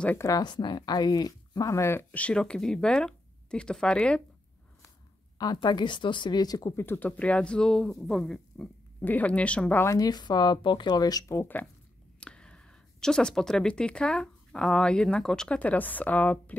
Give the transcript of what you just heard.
Krásne. Aj máme široký výber týchto farieb a takisto si viete kúpiť túto priadzu vo výhodnejšom balení v polkilovej špulke. Čo sa spotreby týka, jedna kočka teraz.